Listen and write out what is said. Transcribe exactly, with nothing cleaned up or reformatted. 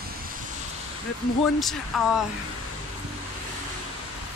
Mit dem Hund. Äh,